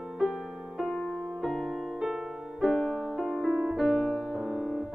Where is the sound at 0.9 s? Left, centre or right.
Centre.